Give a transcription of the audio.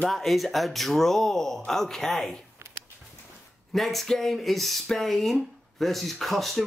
That is a draw. Okay. Next game is Spain versus Costa